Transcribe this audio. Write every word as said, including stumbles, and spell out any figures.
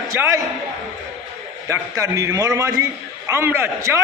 চাই ডাক্তার নির্মল মাঝি, আমরা চাই।